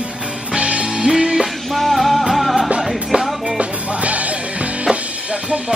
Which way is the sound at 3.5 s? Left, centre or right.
Right.